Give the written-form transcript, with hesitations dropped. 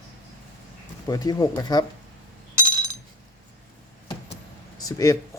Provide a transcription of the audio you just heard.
เปิดที่ 6 นะครับ 11